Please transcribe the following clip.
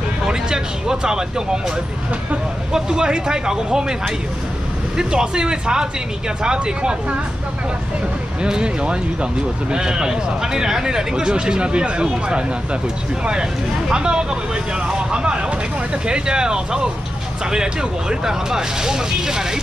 哦，恁遮去，我早晚中风我那边，我拄仔去太搞讲后面还有，你大细位查啊济物件，查啊济看无。没有，因为永安渔港离我这边才半个小时。按呢来，按呢来，我就去那边吃午餐啊，再回去。蛤蟆我甲卖袂掉啦吼，蛤蟆来，我共你讲，你这徛咧遮吼，差不多10个内底有5个咧等蛤蟆来，我问这来。